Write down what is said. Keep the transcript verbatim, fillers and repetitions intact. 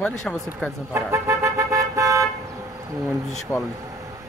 Vai deixar você ficar desamparado. Um ônibus de escola ali.